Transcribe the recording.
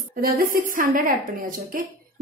அதாவது 600 ஆட் பண்ணியாச்சு. ஓகே.